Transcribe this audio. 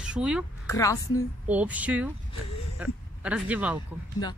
Большую красную общую раздевалку. Да.